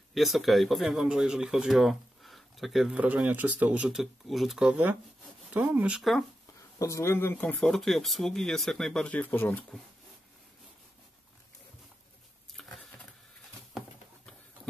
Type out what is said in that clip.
Jest ok. Powiem Wam, że jeżeli chodzi o takie wrażenia czysto użytkowe, to myszka pod względem komfortu i obsługi jest jak najbardziej w porządku.